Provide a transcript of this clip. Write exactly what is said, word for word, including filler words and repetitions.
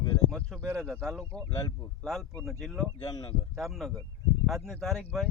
મચ્છુ બેરાજા, તાલુકો લાલપુર. લાલપુર ને જિલ્લો જામનગર. જામનગર. આજની તારીખ ભાઈ?